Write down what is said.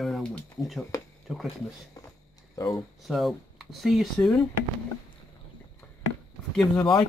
Going on until Christmas. So see you soon. Give us a like.